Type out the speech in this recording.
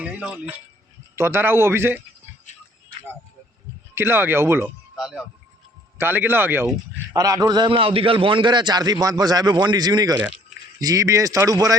તો અત્યારે આવું ઓફિસે? કેટલા વાગે આવું બોલો? કાલે કેટલા વાગે આવું? આ રાઠોડ સાહેબને આવતીકાલ ફોન કર્યા 4થી 5 પર, સાહેબે ફોન રિસીવ નહીં કર્યા. જીબી સ્થળ ઉપર.